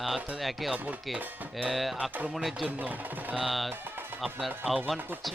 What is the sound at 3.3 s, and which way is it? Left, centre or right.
Speech, centre.